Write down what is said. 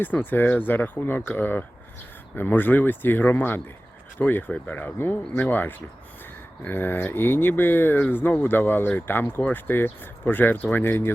Звісно, це за рахунок можливості громади. Хто їх вибирав? Ну, неважно. І ніби знову давали там кошти, пожертвування, і.